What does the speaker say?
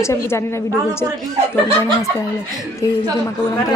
আমি তো জানি না ভিডিও করছে, তো আমি তখন হাসতে লাগলাম। তো এইদিকে মাকে বললাম।